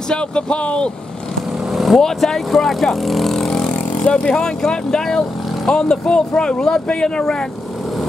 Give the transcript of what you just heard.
Himself the pole. What a cracker. So behind Cloutendale on the fourth row, Ludby and Arendt.